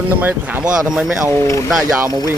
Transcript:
ทำไมถามว่าทำไมไม่เอาหน้ายาวมาวิ่ง